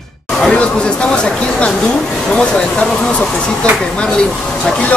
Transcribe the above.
Amigos, pues estamos aquí en Mandú. Vamos a aventarnos unos sopecitos de marlin. Aquí lo